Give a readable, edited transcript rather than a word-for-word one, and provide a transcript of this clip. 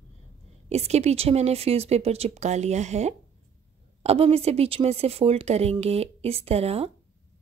इसके पीछे मैंने फ्यूज़ पेपर चिपका लिया है। अब हम इसे बीच में से फोल्ड करेंगे इस तरह।